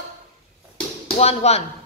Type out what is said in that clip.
1-1.